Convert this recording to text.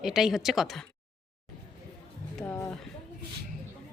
এটাই হচ্ছে কথা। তো।